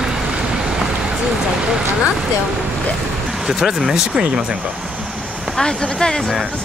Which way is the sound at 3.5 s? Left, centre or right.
Centre.